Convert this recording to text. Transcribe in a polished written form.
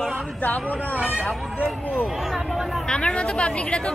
আমার মতো পাবলিকরা তো।